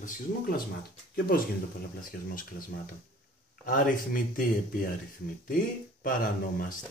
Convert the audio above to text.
Πολλαπλασιασμό κλασμάτων. Και πώς γίνεται ο πολλαπλασιασμός κλασμάτων; Αριθμητή επί αριθμητή, παρανομαστή.